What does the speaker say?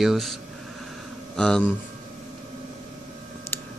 Videos.